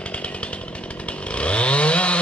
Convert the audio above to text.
(no speech)